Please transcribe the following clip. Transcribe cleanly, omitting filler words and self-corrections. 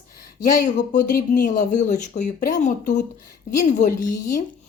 Я його подрібнила вилочкою прямо тут, він в олії.